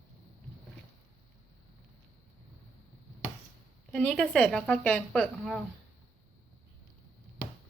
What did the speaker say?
แค่นี้ก็เสร็จแล้วค่ะแกงเปิดของเรา